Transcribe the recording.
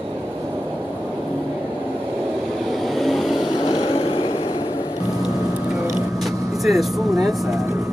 He said there's food inside.